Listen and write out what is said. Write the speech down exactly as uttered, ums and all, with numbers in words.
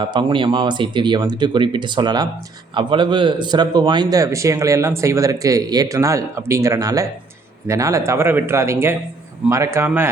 பங்குனி அமாவாசை திதியை வந்துட்டு குறிப்பிட்டு சொல்லலாம். அவ்வளவு சிறப்பு வாய்ந்த விஷயங்களை எல்லாம் செய்வதற்கு ஏற்ற நாள் அப்படிங்கிறனால இந்த நாளை தவற விட்டுறாதீங்க. மறக்காமல்.